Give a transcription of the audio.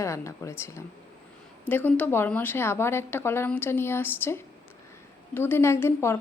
রান্না করেছিলাম। দেখুন তো বরমশাই আবার একটা কলার মোচা নিয়ে আসছে। দুদিন একদিন পর।